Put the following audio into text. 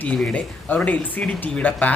ടിവിയുടെ അവരുടെ LCD ടിവിയുടെ.